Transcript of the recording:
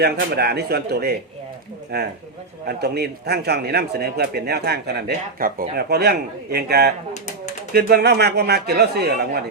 รื่องธรรมดาในส่วนตัวเลข อันตรงนี้ทางช่องนี้นำเสนอเพื่อเป็นแนวทางเท่านั้นเด้ ครับผม พอเรื่องเองก็ คือเบิ่งเรามากว่ามากกินเราซื้อหลังวันนี้